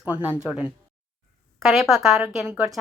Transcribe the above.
చూడండి. కరివేపాకు ఆరోగ్యానికి కూడా.